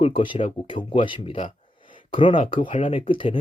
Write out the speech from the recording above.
것이라고 경고하십니다. 그러나 그 환란의 끝에는